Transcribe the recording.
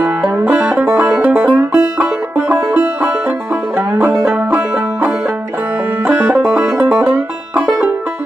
(no speech)